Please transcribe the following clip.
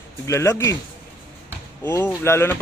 Naglalag eh. Oo, lalo na.